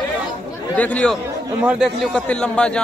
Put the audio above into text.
देख लियौ उम्हर देख लियौ कते लंबा जाम।